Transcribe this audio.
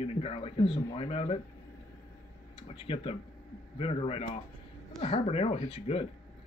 And garlic and some lime out of it. But you get the vinegar right off. And the habanero hits you good.